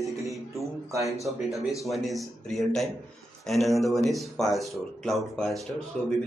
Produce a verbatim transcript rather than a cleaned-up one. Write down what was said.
Basically two kinds of database. One is real time and another one is Firestore, Cloud Firestore. So we will